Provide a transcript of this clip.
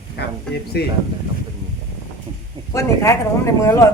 ครับ FC เพิ่นนี่ขายขนมในมือร้อย